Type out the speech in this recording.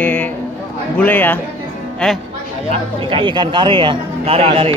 Gulai ya. Ikan kari ya. Kari.